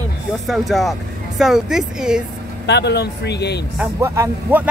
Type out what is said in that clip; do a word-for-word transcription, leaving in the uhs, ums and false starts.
You're so dark. So this is Babylon Free Games. And what and what.